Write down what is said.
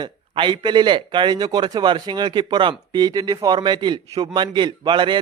IPL-ലെ കഴിഞ്ഞ കുറച്ച് വർഷങ്ങൾക്കിപ്പുറം T20 ഫോർമാറ്റിൽ ശുഭ്മാൻ ഗിൽ വളരെ.